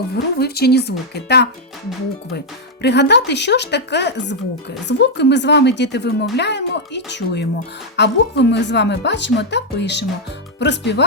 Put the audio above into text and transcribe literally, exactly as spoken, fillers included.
В гру вивчені звуки та букви. Пригадати, що ж таке звуки. Звуки ми з вами, діти, вимовляємо і чуємо, а букви ми з вами бачимо та пишемо. Проспіваємо.